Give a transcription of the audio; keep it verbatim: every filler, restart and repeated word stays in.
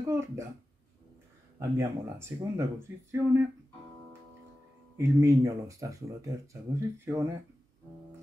Corda abbiamo la seconda posizione, il mignolo sta sulla terza posizione.